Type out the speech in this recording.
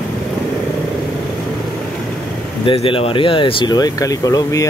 Desde la barriada de Siloé, Cali, Colombia.